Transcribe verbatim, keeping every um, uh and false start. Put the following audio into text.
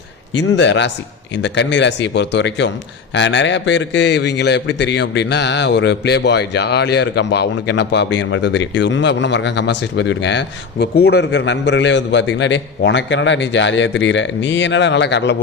இந்த ராசி, இந்த கன்னி ராசியை பொறுத்த வரைக்கும் நிறையா பேருக்கு இவங்களை எப்படி தெரியும் அப்படின்னா, ஒரு ப்ளே பாய் ஜாலியாக இருக்காம்பா, அவனுக்கு என்னப்பா அப்படிங்கிற மாதிரி தான் தெரியும். இது உண்மை அப்படின்னா மறக்காம கமெண்ட் செக்ஷன் பதிவிடுங்க. உங்கள் கூட இருக்கிற நண்பர்களே வந்து பார்த்தீங்கன்னா, டே உனக்கு என்னடா நீ ஜாலியாக தெரியுற, நீ என்னடா நல்லா கடலை.